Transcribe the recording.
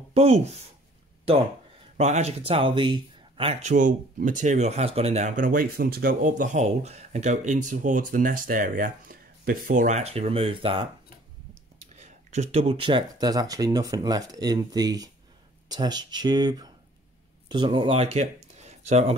Boof! Done. Right, as you can tell, the actual material has gone in there. I'm going to wait for them to go up the hole and go in towards the nest area before I actually remove that. Just double check there's actually nothing left in the test tube. Doesn't look like it. So I'm